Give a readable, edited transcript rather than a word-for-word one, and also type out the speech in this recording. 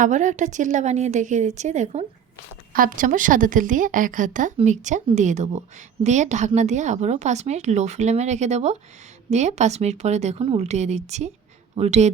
আবারও একটা চিল্লা বানিয়ে দেখিয়ে দিচ্ছি, দেখুন। হাফ চামচ সাদা তেল দিয়ে এক হাতা মিক্সচার দিয়ে দেবো। দিয়ে ঢাকনা দিয়ে আবারও 5 মিনিট লো ফ্লেমে রেখে দেবো। দিয়ে 5 মিনিট পরে দেখুন উল্টিয়ে দিচ্ছি। উল্টিয়ে।